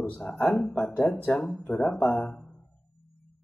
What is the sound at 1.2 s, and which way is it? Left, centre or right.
Speech, left.